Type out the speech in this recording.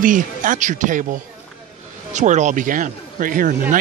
At your table. That's where it all began, right here in the